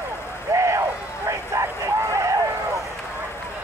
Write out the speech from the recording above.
Heel! Three technique, heel!